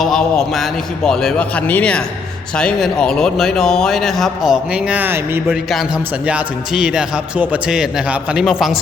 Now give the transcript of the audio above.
เอาออกมานี่คือบอกเลยว่าคันนี้เนี่ยใช้เงินออกรถน้อยๆนะครับ ออกง่ายๆ มีบริการทำสัญญาถึงที่นะครับ ทั่วประเทศนะครับ คันนี้มาฟัง